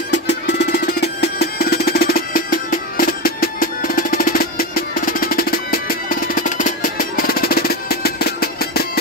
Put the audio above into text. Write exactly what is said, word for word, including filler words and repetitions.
(no speech)